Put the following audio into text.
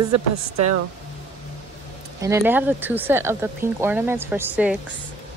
This is a pastel. And then they have the two set of the pink ornaments for $6.